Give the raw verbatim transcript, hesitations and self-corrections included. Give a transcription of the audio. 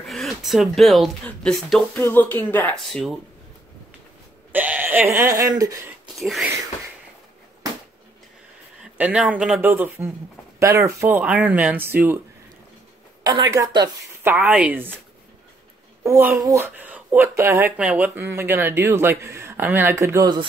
To build this dopey looking bat suit. And, and now I'm gonna build a better full Iron Man suit. And I got the thighs. What, what, what the heck, man? What am I gonna do? Like, I mean, I could go as a